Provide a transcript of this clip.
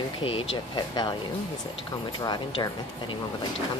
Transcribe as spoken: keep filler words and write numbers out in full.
Cage at Pet Valu. He's at Tacoma Drive in Dartmouth, if anyone would like to come.